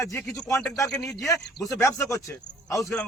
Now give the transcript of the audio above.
যে কিছু কন্ট্রাক্টরকে নিয়ে গিয়ে বসে ব্যবসা করছে হাউস।